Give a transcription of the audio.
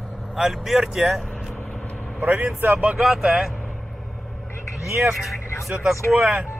Альберте провинция богатая, нефть, все такое.